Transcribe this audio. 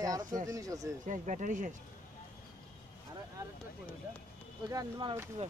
আর একটা জিনিস আছে। শেষ, ব্যাটারি শেষ। আর একটা কই ওটা? ওইটা।